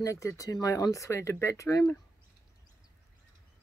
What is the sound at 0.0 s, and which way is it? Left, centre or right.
Speech, left.